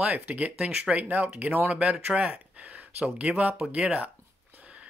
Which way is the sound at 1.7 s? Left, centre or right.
Right.